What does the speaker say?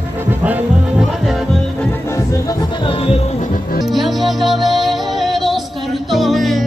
Animal no vale mal, me dicen los que la vieron. Ya me acabé dos cartones.